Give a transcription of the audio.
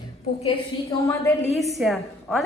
Porque fica uma delícia. Olha.